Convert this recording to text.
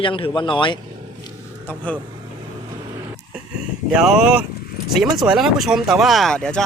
ยังถือว่าน้อย ต้องเพิ่ม เดี๋ยวสีมันสวยแล้วท่านผู้ชมแต่ว่าเดี๋ยวจะ